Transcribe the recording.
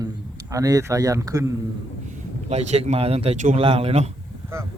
อันนี้สายันขึ้น ไล่เช็คมาตั้งแต่ช่วงล่างเลยเนาะ ครับ